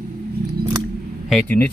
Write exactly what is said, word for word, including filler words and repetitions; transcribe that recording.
Head unit.